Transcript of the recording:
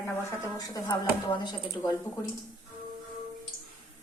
রান্না বসাতে বসাতে ভাবলাম তোমাদের সাথে একটু গল্প করি।